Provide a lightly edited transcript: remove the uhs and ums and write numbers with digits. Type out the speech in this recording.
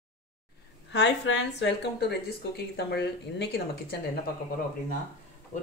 Hi friends, welcome to Reji's cooking Tamil. இன்றைக்கி நம்ம கிச்சனில் என்ன பார்க்க போகிறோம் அப்படின்னா, ஒரு